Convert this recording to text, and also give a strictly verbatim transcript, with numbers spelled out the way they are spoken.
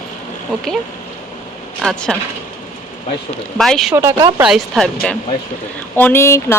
ওকে, আচ্ছা, বাইশশো টাকা। বাইশশো টাকা প্রাইস থাকবে। বাইশশো টাকা। অনেক।